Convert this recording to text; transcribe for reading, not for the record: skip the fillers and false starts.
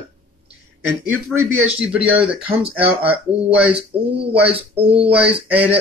In every BHD video that comes out, I always, always, always add it.